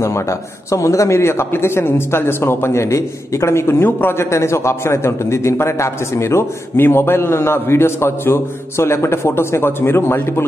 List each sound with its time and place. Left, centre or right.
0.7 s a man's voice: left